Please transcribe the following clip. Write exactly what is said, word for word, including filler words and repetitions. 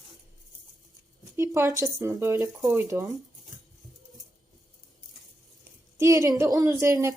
Bir parçasını böyle koydum. Diğerini de onun üzerine.